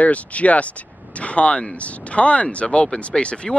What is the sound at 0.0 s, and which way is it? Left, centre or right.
Speech, left.